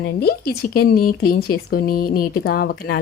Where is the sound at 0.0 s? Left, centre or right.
Left.